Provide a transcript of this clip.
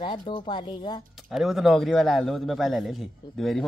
दो पालेगा। अरे वो तो नौकरी वाला है, वो तो मैं पहले ले ली। दुबेरी।